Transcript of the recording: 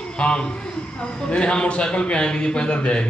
हाँ नहीं, हम मोटरसाइकिल पे आएंगे, ये पैदल जाएंगे।